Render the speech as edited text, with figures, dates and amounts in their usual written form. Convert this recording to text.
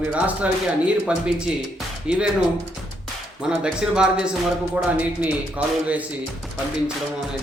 రాష్ట్రాలకి ఆ నీరు పంపించి ఈవెన్ మన దక్షిణ భారతదేశం వరకు కూడా నీటిని కాలువలు వేసి పంపించడం అనేది.